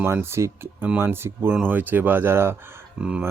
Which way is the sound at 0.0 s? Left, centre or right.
Right.